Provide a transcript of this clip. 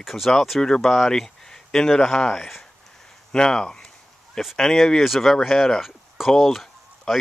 It comes out through their body into the hive. Now, if any of you have ever had a cold